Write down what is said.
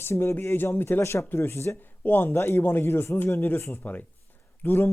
Için böyle bir heyecan, bir telaş yaptırıyor size. O anda IBAN'a giriyorsunuz, gönderiyorsunuz parayı. Durum.